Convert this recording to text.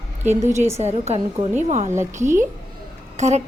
ఎందుకు చేశారో కనుక్కొని వాళ్ళకి కరెక్ట్.